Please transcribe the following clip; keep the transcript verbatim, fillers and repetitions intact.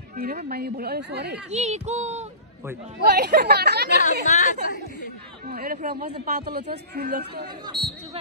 हिँड्यो पनि माइली भोलि अहिले सोरे। यीको। ओइ। एउटा फुल मस्त पातलो छ, फुल जस्तो।